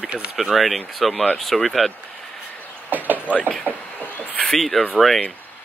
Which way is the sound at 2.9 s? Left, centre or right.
Right.